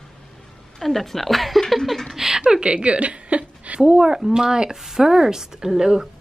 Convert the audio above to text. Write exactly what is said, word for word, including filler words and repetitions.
And that's now. Okay, good. For my first look.